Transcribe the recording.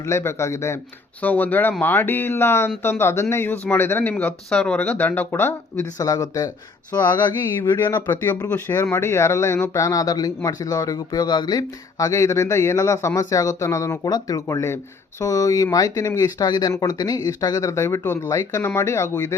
ಮಾಡಲೇಬೇಕಾಗಿದೆ. So ಒಂದು ವೇಳೆ ಮಾಡಿಲ್ಲ ಅಂತಂದು ಅದನ್ನೇ ಯೂಸ್ ಮಾಡಿದರೆ ನಿಮ್ಗೆ 10,000ವರೆಗೆ ದಂಡ ಕೂಡ ವಿಧಿಸಲಾಗುತ್ತೆ. ಸೊ ಹಾಗಾಗಿ ಈ ವಿಡಿಯೋನ ಪ್ರತಿಯೊಬ್ಬರಿಗೂ ಶೇರ್ ಮಾಡಿ. ಯಾರೆಲ್ಲ ಏನೋ ಪ್ಯಾನ್ ಆಧಾರ್ ಲಿಂಕ್ ಮಾಡಿಸಿಲ್ಲ ಅವರಿಗೆ ಉಪಯೋಗ ಆಗಲಿ. ಹಾಗೆ ಇದರಿಂದ ಏನೆಲ್ಲ ಸಮಸ್ಯೆ ಆಗುತ್ತೆ ಅನ್ನೋದನ್ನು ಕೂಡ ತಿಳ್ಕೊಳ್ಳಿ. ಸೊ ಈ ಮಾಹಿತಿ ನಿಮಗೆ ಇಷ್ಟ ಆಗಿದೆ ಅಂದ್ಕೊಳ್ತೀನಿ. ಇಷ್ಟ ಆಗಿದ್ರೆ ದಯವಿಟ್ಟು ಒಂದು ಲೈಕನ್ನು ಮಾಡಿ ಹಾಗೂ ಇದೇ.